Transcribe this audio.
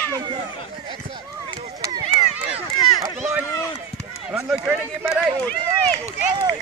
Up the line. Run, Luke, in again, buddy.